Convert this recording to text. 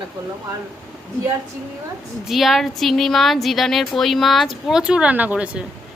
করলাম। আর জিয়ার চিংড়ি মাছ, জিয়ার চিংড়ি মাছ, জিদানের কই মাছ, প্রচুর রান্না করেছে।